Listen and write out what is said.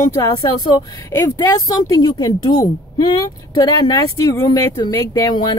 To ourselves. So if there's something you can do to that nasty roommate to make them want